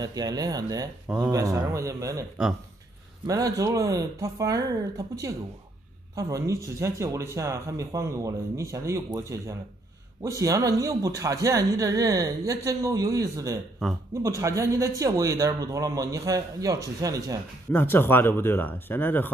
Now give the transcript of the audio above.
点两箱奶，130块钱买的。买了之后呢，他反而他不借给我，他说你之前借我的钱还没还给我嘞，你现在又给我借钱了。我心想着你又不差钱，你这人也真够有意思的。你不差钱，你再借我一点不妥了吗？你还要之前的钱？那这话就不对了，现在这。